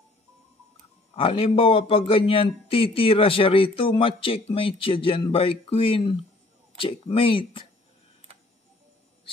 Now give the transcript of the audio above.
Halimbawa, pag ganyan, titira siya rito, ma-checkmate siya dyan by queen checkmate.